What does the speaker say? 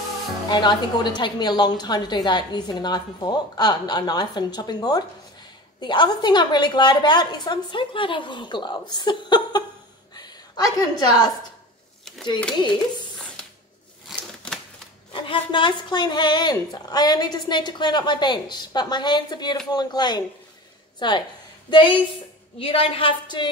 And I think it would have taken me a long time to do that using a knife and fork, a knife and chopping board. The other thing I'm really glad about is I'm so glad I wore gloves. I can just do this and have nice clean hands. I only just need to clean up my bench, but my hands are beautiful and clean. So these, you don't have to.